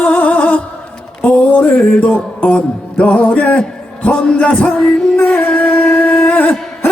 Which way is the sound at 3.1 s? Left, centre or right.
Left.